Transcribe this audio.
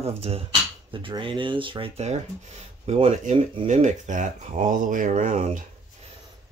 Of the drain is right there. We want to mimic that all the way around.